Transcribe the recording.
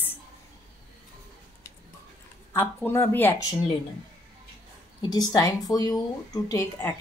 आपको ना अभी एक्शन लेना है। It is time for you to take action.